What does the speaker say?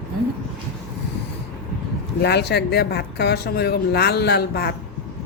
লাল শাক দিয়ে ভাত খাওয়ার সময় এরকম লাল লাল ভাত।